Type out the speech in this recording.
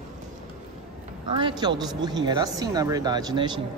Ah, aqui, ó, o dos burrinhos. Era assim, na verdade, né, gente?